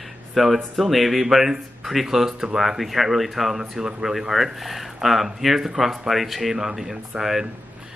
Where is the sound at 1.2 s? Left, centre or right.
Centre.